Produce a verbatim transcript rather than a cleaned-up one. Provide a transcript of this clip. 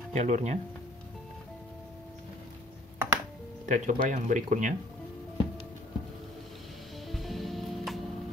Jalurnya. Kita coba yang berikutnya.